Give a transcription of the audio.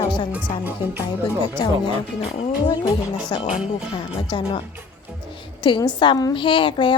สั้นๆ ขึ้นไป เบิ่งเขาเจ้าย่างพี่น้อง โอ้ย ข้อยเห็นแล้วสะออนลูกหาบเนาะจ้าเนาะ ถึงซำแฮกแล้